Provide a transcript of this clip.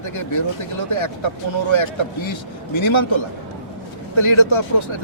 থেকে বের হতে গেলেও তো 1:15, 1:20 মিনিমাম তো লাগে। তাহলে এটা তো আর প্রশ্ন।